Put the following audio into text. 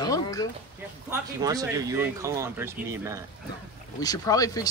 He wants to do you and Colin versus me and Matt. We should probably fix.